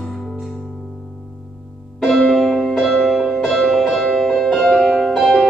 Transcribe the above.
(no speech)